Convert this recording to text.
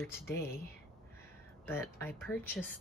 Today, but I purchased